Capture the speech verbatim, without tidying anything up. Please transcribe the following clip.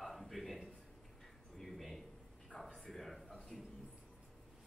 Implemented. So you may pick up several activities.